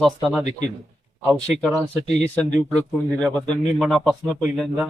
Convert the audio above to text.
असताना देखील औशीकरांसाठी ही संधी उपलब्ध करून दिल्याबद्दल मी मनापासून पहिल्यांदा.